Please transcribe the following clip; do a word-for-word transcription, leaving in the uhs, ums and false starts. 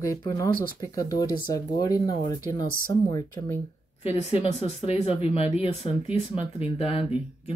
Rogai por nós, os pecadores, agora e na hora de nossa morte. Amém. Oferecemos essas três Ave Maria, Santíssima Trindade, que